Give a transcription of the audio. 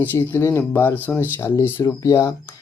80થી લઈને 1240 રૂપિયા.